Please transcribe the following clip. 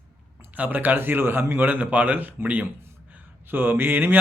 அப்புறம் கடைசியில் ஒரு ஹம்மிங்கோட இந்த பாடல் முடியும். ஸோ மிக இனிமையான.